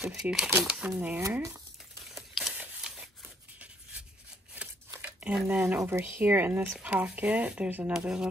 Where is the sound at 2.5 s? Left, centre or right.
Centre.